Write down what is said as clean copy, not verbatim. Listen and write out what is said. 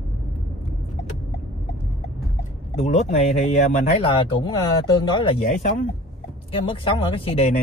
Duluth này thì mình thấy là cũng tương đối là dễ sống. Cái mức sống ở cái city này.